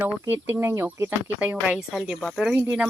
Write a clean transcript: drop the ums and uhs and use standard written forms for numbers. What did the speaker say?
Tingnan nyo, kitang-kita yung rice hull, di ba? Pero hindi naman.